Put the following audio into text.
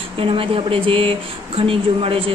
એનામાંથી આપણે જે ખનિજો મળે છે.